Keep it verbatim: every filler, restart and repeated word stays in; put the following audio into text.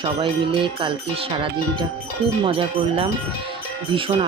সবাই মিলে কালকে সারাদিনটা খুব মজা করলাম, ভীষণ।